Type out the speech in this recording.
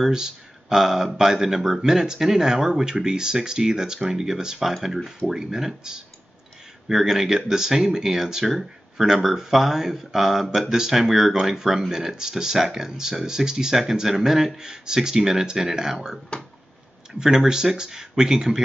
Hours by the number of minutes in an hour, which would be 60. That's going to give us 540 minutes. We are going to get the same answer for number 5, but this time we are going from minutes to seconds. So 60 seconds in a minute, 60 minutes in an hour. For number 6, we can compare